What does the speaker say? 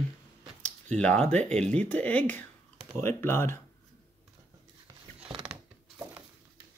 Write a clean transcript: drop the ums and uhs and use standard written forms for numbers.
Lade et lite egg på et blad.